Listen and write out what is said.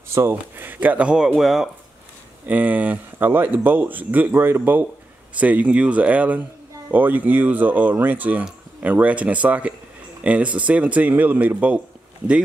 So got the hardware out, and I like the bolts, good grade of bolt. Said you can use an Allen or you can use a wrench and ratchet and socket. And it's a 17 millimeter bolt. These